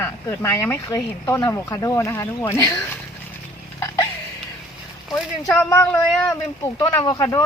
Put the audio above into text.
เกิดมายังไม่เคยเห็นต้นอะโวคาโดนะคะทุกคน โอ้ยบิมชอบมากเลยอ่ะบิมปลูกต้นอะโวคาโด